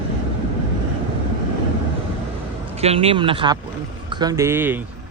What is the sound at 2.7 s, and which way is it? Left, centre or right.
Speech, right.